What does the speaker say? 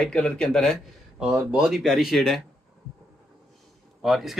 Colour के अंदर है और बहुत ही प्यारी शेड है। और इसके